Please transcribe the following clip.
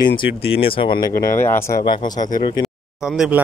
Clean chit दिइनेछ भन्ने कुराले आशा राखौँ साथीहरू। किन सन्दीप।